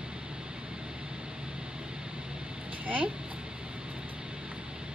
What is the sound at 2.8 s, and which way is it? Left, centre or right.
Speech, right.